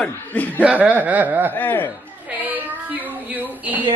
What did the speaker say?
Yeah. K-Q-U-E.